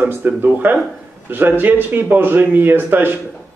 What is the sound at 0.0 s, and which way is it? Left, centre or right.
A man's voice, right.